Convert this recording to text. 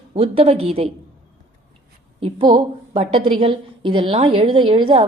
உத்தவ கீதை. இப்போ பட்டத்திரிகள் இதெல்லாம் எழுத எழுத.